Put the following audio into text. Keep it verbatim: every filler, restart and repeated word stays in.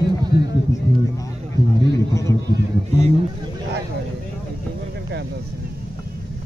के पीछे खिलाड़ी, लेकिन गोलकीपर को।